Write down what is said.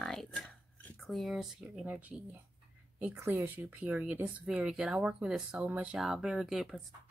It clears your energy. It clears you, period. It's very good. I work with it so much, y'all. Very good.